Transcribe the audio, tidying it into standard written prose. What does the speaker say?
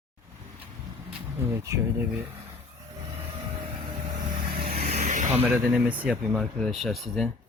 Evet, şöyle bir kamera denemesi yapayım arkadaşlar size.